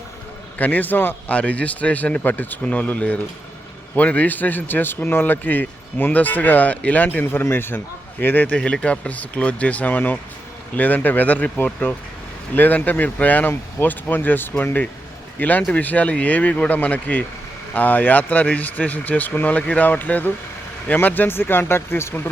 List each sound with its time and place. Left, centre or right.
0.6 s speech: left
1.3 s a man's voice: left
8.5 s a man's voice: centre; by 22.3 s left